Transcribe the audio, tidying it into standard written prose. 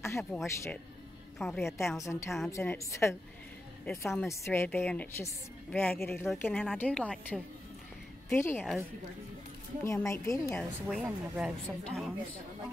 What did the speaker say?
I have washed it probably 1,000 times, and it's almost threadbare, and it's just raggedy looking. And I do like to video, you know, make videos wearing my robe sometimes.